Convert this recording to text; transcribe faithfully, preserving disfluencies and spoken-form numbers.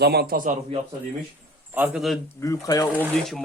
Zaman tasarrufu yapsa demiş. Arkada büyük kaya olduğu için.